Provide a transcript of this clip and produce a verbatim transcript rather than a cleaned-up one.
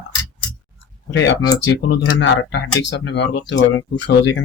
করে আপনারা যে কোনো ধরনের আরেকটা হার্ড ডিস্ক আপনি ব্যবহার করতে পারবেন খুব সহজে। এখান।